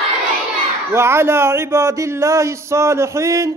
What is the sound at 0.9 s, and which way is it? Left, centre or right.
Speech, right.